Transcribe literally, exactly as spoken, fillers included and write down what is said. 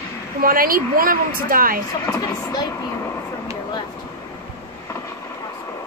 Come on, I need one of them to die. Someone's gonna snipe you from your left. Possible.